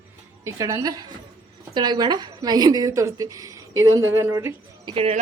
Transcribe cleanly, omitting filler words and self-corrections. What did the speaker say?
ಈ ಕಡೆ ಅಂದ್ರೆ ತೆಳಗೆ ಬೇಡ, ಮ್ಯಾಗಿಂದ ಇದು ತೋರಿಸ್ತೀವಿ. ಇದೊಂದು ಅದ ನೋಡ್ರಿ ಈ ಕಡೆ ಎಲ್ಲ.